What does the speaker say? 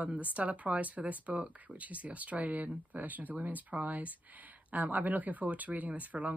The Stella Prize for this book, which is the Australian version of the Women's Prize. I've been looking forward to reading this for a long